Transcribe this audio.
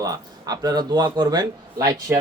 আপনারা দোয়া করবেন, লাইক শেয়ার।